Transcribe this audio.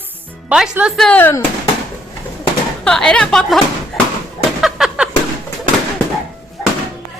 Başlasın. Eren patlat.